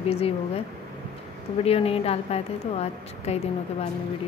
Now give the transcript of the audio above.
Busy हो गए तो वीडियो नहीं डाल पाए थे। तो आज कई दिनों के बाद में वीडियो।